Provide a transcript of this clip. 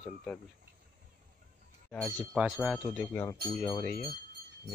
चलता है अभी। आज पांचवा है तो देखो यहाँ पे पूजा हो रही है।